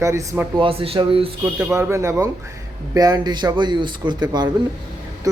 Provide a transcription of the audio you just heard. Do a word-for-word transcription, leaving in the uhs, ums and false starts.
Smart watch হিসাবে use করতে পারবেন এবং ব্যান্ড হিসাবেও ইউজ করতে পারবেন। তো।